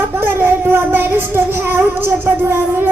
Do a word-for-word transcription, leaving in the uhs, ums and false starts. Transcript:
Doctorate व barrister ह्या उच्च पदव्या.